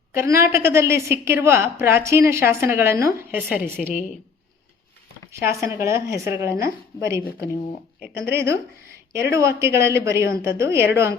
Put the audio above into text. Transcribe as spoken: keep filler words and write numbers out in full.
ಕರ್ನಾಟಕದಲ್ಲಿ ಸಿಕ್ಕಿರುವ ಪ್ರಾಚೀನ ಶಾಸನಗಳನ್ನು ಹೆಸರಿಸಿರಿ. ಶಾಸನಗಳ ಹೆಸರುಗಳನ್ನು ಬರೀಬೇಕು ನೀವು, ಯಾಕಂದರೆ ಇದು ಎರಡು ವಾಕ್ಯಗಳಲ್ಲಿ ಬರೆಯುವಂಥದ್ದು, ಎರಡು ಅಂಕ.